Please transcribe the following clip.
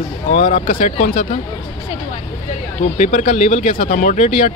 और आपका सेट कौन सा था? सेट 1। तो पेपर का लेवल कैसा था, मॉडरेट या?